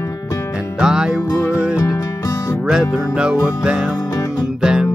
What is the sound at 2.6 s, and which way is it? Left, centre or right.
Music, centre.